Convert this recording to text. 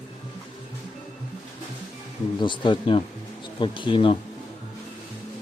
Достатньо спокійно.